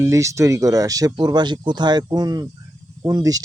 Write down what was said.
List তৈরি করা, সে প্রবাসী কোথায় কোন কোন।